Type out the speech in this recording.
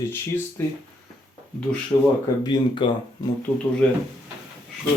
Чистий. Душева кабінка. Ну, тут уже що.